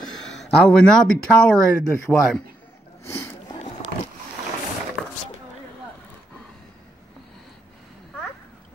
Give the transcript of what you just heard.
I will not be tolerated this way.